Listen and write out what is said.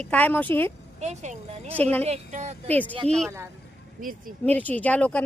काय मावशी हे? हे शेंगदाणे. शेंगदाणे. पेस्ट. पेस्ट ही. मिरची. मिरची ज्या लोकांना.